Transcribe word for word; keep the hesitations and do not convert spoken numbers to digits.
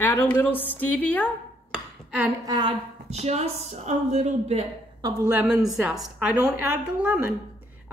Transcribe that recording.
Add a little stevia and add just a little bit of lemon zest. I don't add the lemon.